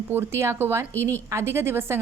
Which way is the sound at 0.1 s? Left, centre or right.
Right.